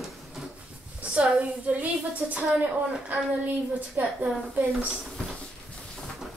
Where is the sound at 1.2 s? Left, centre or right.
Right.